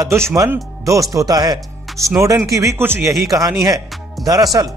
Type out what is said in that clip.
दुश्मन दोस्त होता है। स्नोडन की भी कुछ यही कहानी है। दरअसल